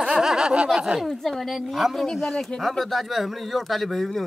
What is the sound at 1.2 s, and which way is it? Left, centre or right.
Speech, centre.